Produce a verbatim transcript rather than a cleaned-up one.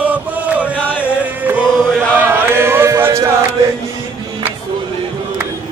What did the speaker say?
Boya e, boya e, Fatshi abengi biso lelo.